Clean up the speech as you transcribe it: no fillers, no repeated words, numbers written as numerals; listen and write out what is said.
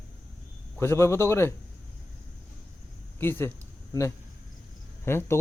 খুঁজে পাইবো তো করে? কিসে নে? হ্যাঁ তো।